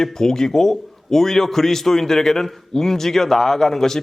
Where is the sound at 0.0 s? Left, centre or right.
Centre.